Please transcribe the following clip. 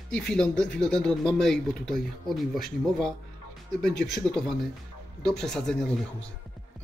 I filodendron mamei, bo tutaj o nim właśnie mowa, będzie przygotowany do przesadzenia do lechuzy.